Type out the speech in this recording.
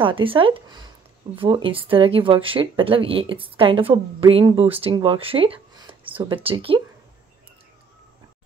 साथ ही साथ वो इस तरह की वर्कशीट, मतलब ये it's kind of a brain boosting worksheet. So बच्चे की।